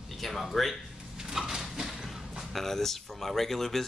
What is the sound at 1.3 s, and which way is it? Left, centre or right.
Dog, centre.